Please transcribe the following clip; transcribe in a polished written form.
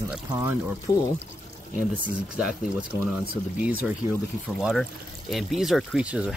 In a pond or pool, and this is exactly what's going on. So the bees are here looking for water, and bees are creatures of